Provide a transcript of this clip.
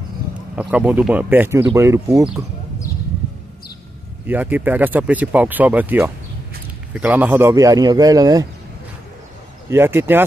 Vai ficar bom pertinho do banheiro público. E aqui pega essa principal que sobe aqui, ó. Fica lá na rodoviarinha velha, né? E aqui tem a